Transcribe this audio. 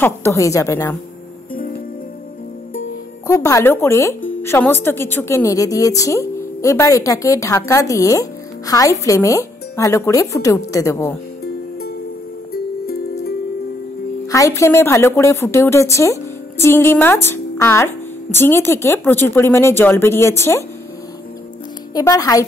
শক্ত হয়ে যাবে না। খুব ভালো করে সমস্ত কিছুকে নেড়ে দিয়েছি। এবার এটাকে ঢাকা দিয়ে হাই ফ্লেমে ভালো করে ফুটে উঠতে দেব। হাই ফ্লেমে ভালো করে ফুটে উঠেছে। চিংড়ি মাছ আর ঝিঙে থেকে প্রচুর পরিমাণে জল বেরিয়েছে। এবার হাই